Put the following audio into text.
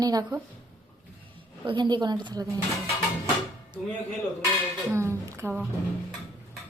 রাখো, ওইখান দিয়ে কোনো একটা থালাতে নিয়ে রাখো। তুমিও খেলো, তুমিও। হুম, খাবো।